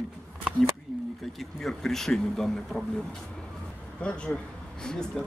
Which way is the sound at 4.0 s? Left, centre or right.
Centre.